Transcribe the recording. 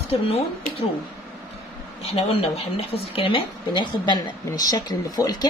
Afternoon true. إحنا قلنا وإحنا بنحفظ الكلمات بناخد بالنا من الشكل اللي فوق الكلمة.